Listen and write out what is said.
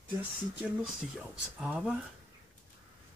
Das sieht ja lustig aus, aber...